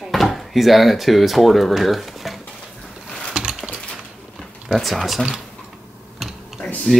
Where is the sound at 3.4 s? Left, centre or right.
Right.